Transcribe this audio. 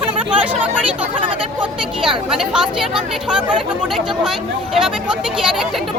আমরা পড়াশোনা করি তখন আমাদের প্রত্যেক ইয়ার, মানে first year complete হওয়ার পর একটা বোর্ড এক্সাম হয়। এভাবে প্রত্যেক ইয়ারে একটা একটা।